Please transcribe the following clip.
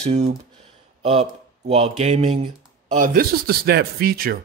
YouTube up while gaming. This is the snap feature.